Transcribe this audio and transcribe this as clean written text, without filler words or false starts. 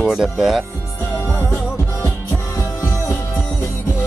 Forward a bit.